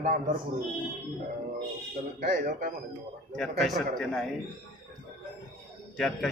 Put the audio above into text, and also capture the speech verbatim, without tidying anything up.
आमदार करू अं, तर काय याच्यावर काय म्हणायचं तुम्हाला? त्यात काही सत्य नाही, त्यात काही.